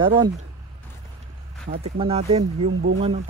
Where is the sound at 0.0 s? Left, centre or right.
Centre.